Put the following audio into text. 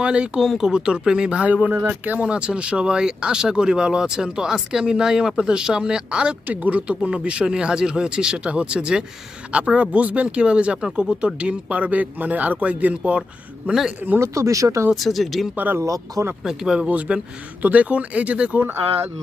আলাইকুম কবুতর প্রেমী ভাই বোনেরা, কেমন আছেন সবাই? আশা করি ভালো আছেন। তো আজকে আমি নাইম আপনাদের সামনে আরেকটি গুরুত্বপূর্ণ বিষয় নিয়ে হাজির হয়েছি। সেটা হচ্ছে যে আপনারা বুঝবেন কিভাবে যে আপনার কবুতর ডিম পারবে, মানে আর কয়েকদিন পর, মানে মূলত বিষয়টা হচ্ছে যে ডিম পাড়ার লক্ষণ আপনারা কিভাবে বুঝবেন। তো দেখুন, এই যে দেখুন,